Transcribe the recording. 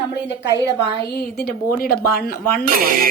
നമ്മൾ ഇതിന്റെ കൈയുടെ ഈ ഇതിന്റെ ബോഡിയുടെ വണ്ണമാണ്.